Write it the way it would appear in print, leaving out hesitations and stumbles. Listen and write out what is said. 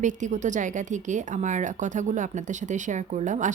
ব্যক্তিগত জায়গা থেকে আমার কথাগুলো আপনাদের সাথে শেয়ার করলাম।